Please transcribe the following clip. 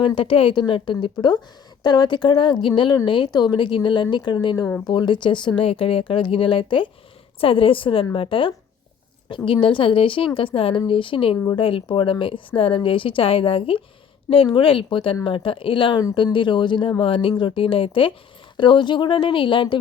7:30 అవుతున్నట్టుంది ఇప్పుడు. తర్వాత ఇక్కడ గిన్నెలు ఉన్నాయి, తోమిన గిన్నెలన్నీ ఇక్కడ నేను బోల్డ్ చేస్తున్నా. ఎక్కడ గిన్నెలు అయితే సదిరేస్తున్నాను అనమాట. గిన్నెలు సదిరేసి ఇంకా స్నానం చేసి నేను కూడా వెళ్ళిపోవడమే. స్నానం చేసి చాయ్ తాగి నేను కూడా వెళ్ళిపోతాను అనమాట. ఇలా ఉంటుంది రోజు నా మార్నింగ్ రొటీన్ అయితే. రోజు కూడా నేను ఇలాంటి.